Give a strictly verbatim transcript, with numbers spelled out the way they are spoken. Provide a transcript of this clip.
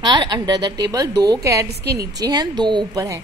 are under the table. दो cat इसके नीचे हैं, दो ऊपर हैं।